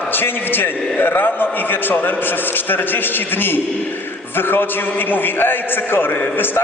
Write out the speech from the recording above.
Dzień w dzień, rano i wieczorem przez 40 dni wychodził i mówi: ej cykory, wystarczy.